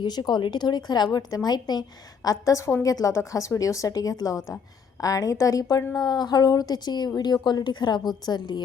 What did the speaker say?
व्हिडिओची quality थोडी खराब वाटते, माहीत नाही. आत्ताच फोन घेतला होता, खास व्हिडिओसाठी घेतला होता आणि तरी पण हळूहळू त्याची व्हिडिओ क्वालिटी खराब होत चालली आहे.